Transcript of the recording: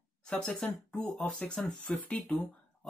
Subsection 2 of section 52.